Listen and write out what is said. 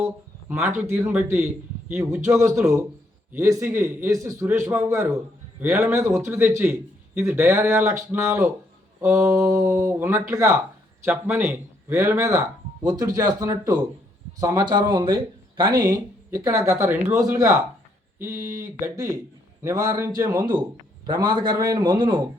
మాటల తీరును బట్టి ఈ ఉద్యోగస్తులు ఏసీ సురేష్ బాబు గారు వీళ్ళ మీద ఒత్తిడి తెచ్చి ఇది డయేరియా లక్షణాలు ఉన్నట్లుగా చెప్పమని వీళ్ళ మీద ఒత్తిడి చేస్తున్నట్టు సమాచారం ఉంది. కానీ ఇక్కడ గత 2 రోజులుగా ఈ గడ్డి నివారించే మందు, ప్రమాదకరమైన మందును.